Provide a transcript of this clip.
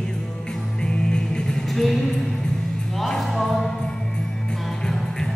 2, last one, and.